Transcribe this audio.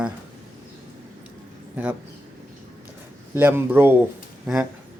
นะครับ แลมโบรนะฮะ